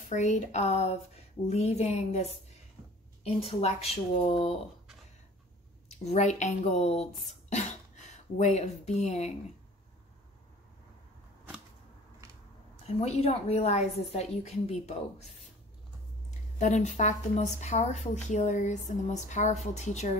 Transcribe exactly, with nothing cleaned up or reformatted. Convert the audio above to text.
Afraid of leaving this intellectual, right-angled way of being. And what you don't realize is that you can be both. That in fact, the most powerful healers and the most powerful teachers